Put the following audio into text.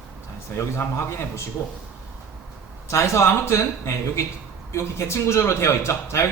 자, 그래서 여기서 한번 확인해 보시고, 자, 그래서 아무튼 네, 여기 계층 구조로 되어 있죠. 자, 여기.